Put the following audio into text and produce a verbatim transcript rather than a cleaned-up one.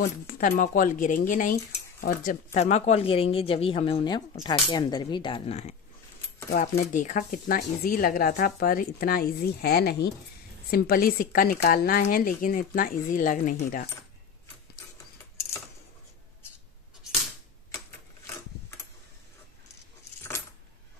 Thermocol गिरेंगे नहीं, और जब थर्माकोल गिरेंगे जब ही हमें उन्हें उठा के अंदर भी डालना है। तो आपने देखा कितना इजी लग रहा था, पर इतना इजी है नहीं। सिंपली सिक्का निकालना है, लेकिन इतना इजी लग नहीं रहा।